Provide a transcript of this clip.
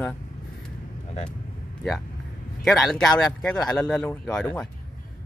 Đây. Dạ. Kéo đại lên cao đi anh, kéo cái đại lên lên luôn. Rồi đúng rồi.